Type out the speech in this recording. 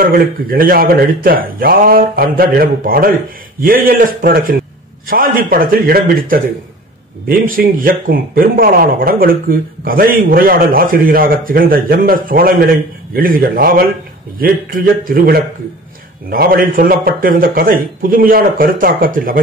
அவர்களுக்கு இணையாக நடித்த யார் அந்த நிலவு பாடல் ALS production சாந்தி படத்தில் இடம் பிடித்தது. பீம்சிங் இயக்கும் பெரும்பாலான படங்களுக்கு கதை உரையாடல் ஆசிரியராக திகழ்ந்த MS Solaimalai எழுதிய நாவல் ஏற்றிய திருவிளக்கு. நாவலில் சொல்லப்பட்டிருந்த கதை புதுமையான கருத்தாக்கத்தில்.